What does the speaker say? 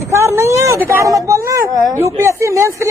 अधिकार नहीं है, अधिकार मत बोलना। UPSC mains.